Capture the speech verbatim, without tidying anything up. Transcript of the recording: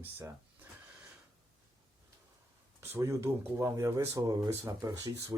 Свою думку вам я висловив, ви напишіть свою.